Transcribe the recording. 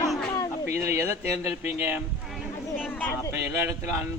அப்போ இதில் எதை தேர்ந்தெடுப்பீங்க? அப்போ எல்லா இடத்துலையும் அன்பு.